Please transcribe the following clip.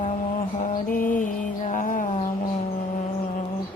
Hare Ram.